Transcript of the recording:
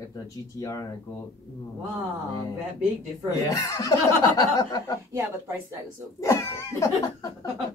At the GTR and I go, wow, very big difference. Yeah. Yeah, but price tag also.